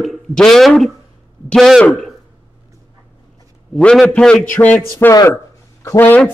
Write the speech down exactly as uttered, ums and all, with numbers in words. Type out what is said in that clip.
Dude, dude. Winnipeg transfer. Clancy.